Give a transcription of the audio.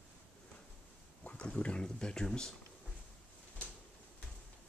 Quickly go down to the bedrooms.